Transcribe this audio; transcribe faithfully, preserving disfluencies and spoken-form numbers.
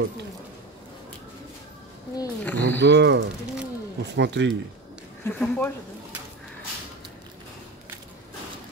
Нет. Ну да. Нет. Ну смотри. Что, похоже, да?